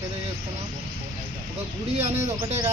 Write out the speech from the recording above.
తెలియజేస్తున్నాం. ఒక గుడి అనేది ఒకటే.